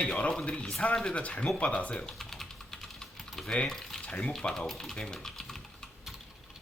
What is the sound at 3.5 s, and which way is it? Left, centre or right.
Speech, centre.